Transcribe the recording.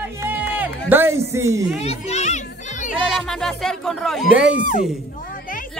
Daisy. Pero las mandó a hacer con Roger. Daisy.